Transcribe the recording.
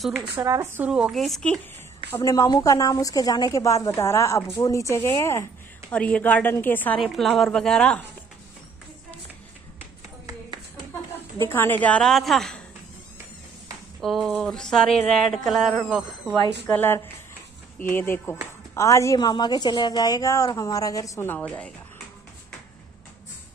शरारत शुरू हो गई इसकी। अपने मामू का नाम उसके जाने के बाद बता रहा। अब वो नीचे गए हैं और ये गार्डन के सारे फ्लावर वगैरह दिखाने जा रहा था और सारे red colour, white colour. ये देखो, आज ये मामा के चला जाएगा और हमारा घर सुना हो जाएगा।